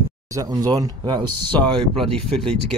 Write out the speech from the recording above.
That one's on. That was so bloody fiddly to get.